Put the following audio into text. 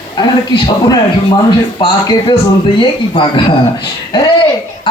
আরে কি সর্বনাশ, মানুষের পা কেঁপে শুনতে ইয়ে কি পাকা। আরে।